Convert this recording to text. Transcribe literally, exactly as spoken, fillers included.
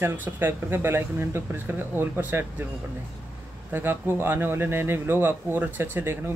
Channel को subscribe करके bell icon घंटे को प्रेस करके ऑल पर सेट जरूर कर दें, ताकि आपको आने वाले नए नए व्लॉग आपको और अच्छे अच्छे देखने को।